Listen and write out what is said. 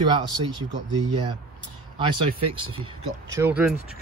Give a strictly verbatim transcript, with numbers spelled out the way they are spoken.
Two outer seats, you've got the uh, ISOFIX if you've got children.